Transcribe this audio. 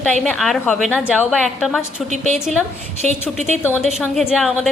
টাইমে আর হবে না। যাও বা একটা মাস ছুটি পেয়েছিলাম, সেই ছুটিতেই তোমাদের সঙ্গে যা আমাদের।